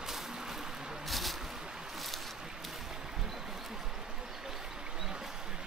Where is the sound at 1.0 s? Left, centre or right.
Centre.